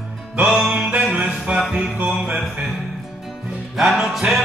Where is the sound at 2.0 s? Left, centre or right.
Centre.